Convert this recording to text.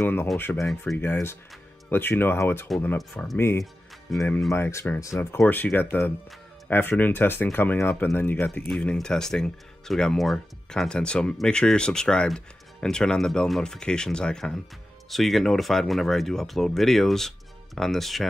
Doing the whole shebang for you guys. Let you know how it's holding up for me and then my experience. And of course, you got the afternoon testing coming up, and then you got the evening testing. So we got more content. So make sure you're subscribed and turn on the bell notifications icon so you get notified whenever I do upload videos on this channel.